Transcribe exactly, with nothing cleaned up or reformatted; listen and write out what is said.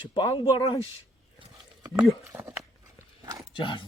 빵 봐라, 씨. 이야. 자.